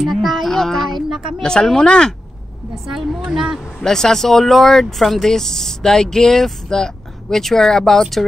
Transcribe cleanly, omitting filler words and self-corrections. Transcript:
Na tayo, kain na kami. Dasal muna. Dasal muna. Bless us, O Lord, from this thy gift which we are about to